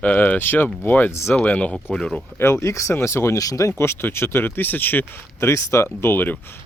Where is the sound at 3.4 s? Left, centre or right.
Left.